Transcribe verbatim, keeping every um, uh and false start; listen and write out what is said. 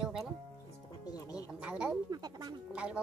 ពេលហ្នឹង ពីថ្ងៃកម្ដៅទៅ មកទឹកក៏បាន កម្ដៅ។